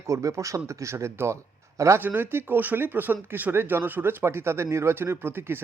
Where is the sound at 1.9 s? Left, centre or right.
Right.